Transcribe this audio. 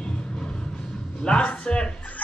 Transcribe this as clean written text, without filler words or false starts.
Last set.